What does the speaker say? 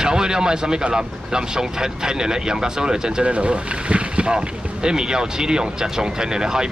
调味料莫啥物共淋，淋上天然的盐佮烧落，真真的就好。吼，彼物件有请你用食上天然的海。